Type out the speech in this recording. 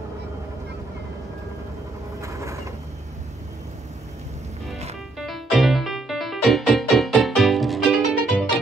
(no speech)